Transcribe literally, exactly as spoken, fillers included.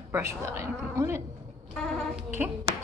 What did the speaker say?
Brush without anything on it. Okay.